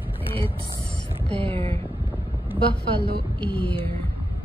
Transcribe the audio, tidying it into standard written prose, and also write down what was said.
It's their buffalo ear.